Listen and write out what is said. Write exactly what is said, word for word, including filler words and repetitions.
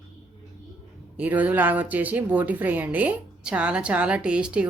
ఈరోజు లాగ్ వచ్చేసి బోటి ఫ్రై అండి. చాలా చాలా టేస్టీగా.